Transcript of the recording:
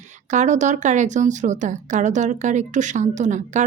কারো দরকার একজন শ্রোতা, কারো দরকার একটু সান্ত্বনা, কারো।